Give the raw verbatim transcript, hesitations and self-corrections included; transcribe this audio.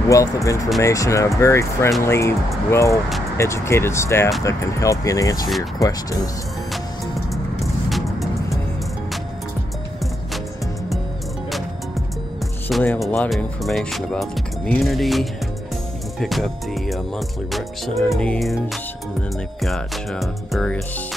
Wealth of information, a very friendly, well-educated staff that can help you and answer your questions. So they have a lot of information about the community. You can pick up the uh, monthly rec center news, and then they've got uh, various